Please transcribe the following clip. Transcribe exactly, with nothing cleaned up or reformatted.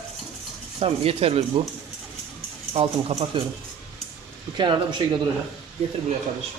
Tamam, yeterli bu. Altını kapatıyorum. Bu kenarda bu şekilde duracak. Getir buraya kardeşim.